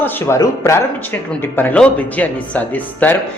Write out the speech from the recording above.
వారు ప్రారంభించినటువంటి పనిలో విజయాన్ని సాధిస్తారు.